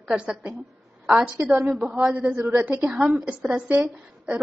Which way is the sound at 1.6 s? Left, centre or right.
Right.